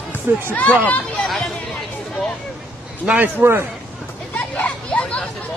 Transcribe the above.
Fix your problem. Ninth round.